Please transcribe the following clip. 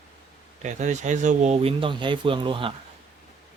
แต่ถ้าจะใช้ servo winch ต้องใช้เฟืองโลหะ